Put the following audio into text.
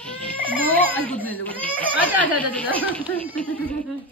No, आज गोद ले लो, आजा आजा आजा आजा।